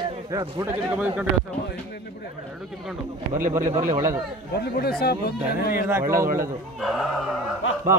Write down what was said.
ಬರ್ಲಿ ಬರ್ಲಿ ಬರ್ಲಿ, ಒಳ್ಳೇದು ಒಳ್ಳೇದು ಒಳ್ಳೇದು. ಬಾ.